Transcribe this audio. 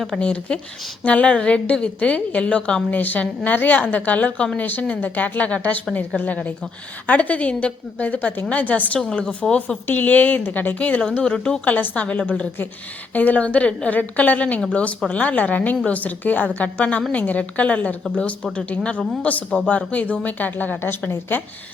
பண்ணியிருக்கு. நல்லா red with yellow combination, நிறைய அந்த கலர் காம்பினேஷன் இந்த கேட்லாக் அட்டாச் பண்ணியிருக்கிறதுல கிடைக்கும். அடுத்தது இந்த இது பார்த்திங்கன்னா ஜஸ்ட் உங்களுக்கு 450லேயே இந்த கிடைக்கும். இதில் வந்து ஒரு 2 கலர்ஸ் தான் அவைலபிள் இருக்குது. இதில் வந்து ரெட் கலரில் நீங்கள் ப்ளவுஸ் போடலாம், இல்லை ரன்னிங் ப்ளவுஸ் இருக்குது. அது கட் பண்ணாமல் நீங்கள் ரெட் கலரில் இருக்க ப்ளவுஸ் போட்டுட்டிங்கன்னா ரொம்ப சூப்பராக இருக்கும். இதுவுமே கேட்லாக் அட்டாச் பண்ணியிருக்கேன்.